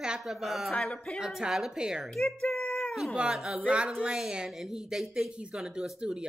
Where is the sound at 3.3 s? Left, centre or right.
Centre.